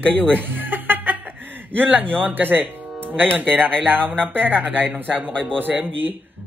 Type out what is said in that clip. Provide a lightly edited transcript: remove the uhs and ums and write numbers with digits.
Kayo eh. Yun lang yun kasi ngayon kailangan mo ng pera kagaya nung sabi mo kay Boss MG.